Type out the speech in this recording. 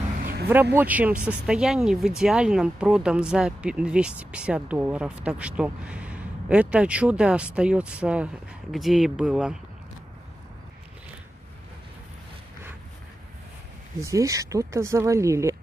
В рабочем состоянии, в идеальном, продан за 250 долларов. Так что это чудо остается где и было. Здесь что-то завалили.